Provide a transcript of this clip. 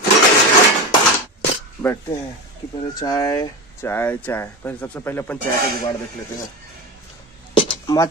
बैठते हैं कि पहले चाय, चाय, चाय। सबसे पहले अपन चाय का जुगाड़ देख लेते हैं।